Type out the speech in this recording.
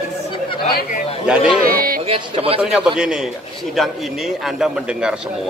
Jadi sebetulnya begini, sidang ini Anda mendengar semua.